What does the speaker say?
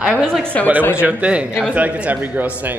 I was like so excited. But it was your thing. I feel like it's every girl's thing.